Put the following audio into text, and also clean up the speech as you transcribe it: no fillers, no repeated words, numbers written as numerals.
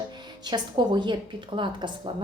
Частково є підкладка з фланелі.